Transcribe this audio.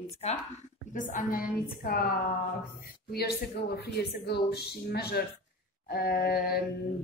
Janicka, because Ania Janicka 2 years ago or 3 years ago, she measured.